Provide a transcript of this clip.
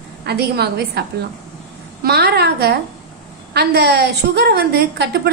அதிகமாகவே சாப்பிடலாம். மாறாக அந்த சுகரை வந்து கட்டுப்படுத்த.